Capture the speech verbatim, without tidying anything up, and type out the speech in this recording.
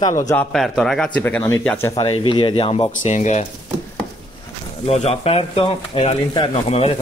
L'ho già aperto, ragazzi, perché non mi piace fare i video di unboxing. L'ho già aperto e all'interno, come vedete,